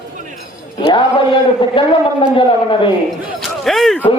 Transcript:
57 సెకండ్ల ముందంజలో ఉన్నది.